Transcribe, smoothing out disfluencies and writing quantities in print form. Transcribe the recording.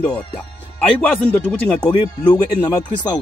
Indoda ayikwazi indoda ukuthi ingagqoka ibhluke elinama-crease.